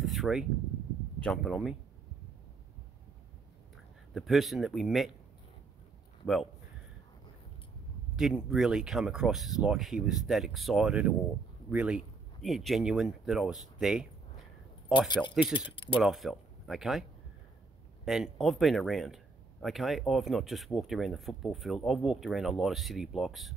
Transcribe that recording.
The three jumping on me. The person that we met, well, didn't really come across as like he was that excited or really genuine that I was there. I felt, this is what I felt, okay? And I've been around, okay? I've not just walked around the football field. I've walked around a lot of city blocks.